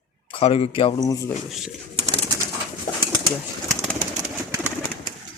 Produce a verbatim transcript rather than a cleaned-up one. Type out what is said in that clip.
Karagök yavrumuzu da göstereyim. Gel.